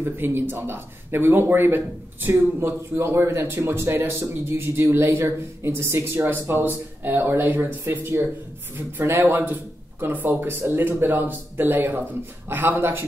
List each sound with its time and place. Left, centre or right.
0.0 s speech: right